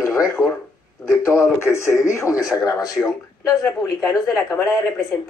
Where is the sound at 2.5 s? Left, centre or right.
Left.